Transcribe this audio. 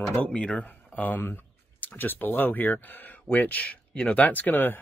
Remote meter just below here, which, you know, that's gonna